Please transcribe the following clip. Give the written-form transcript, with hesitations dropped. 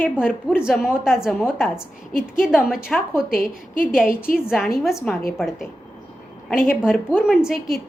हे भरपूर जमवता जमवताच इतकी दमछाक होते की द्यायची जाणीवच मागे पडते. आणि हे भरपूर म्हणजे किती?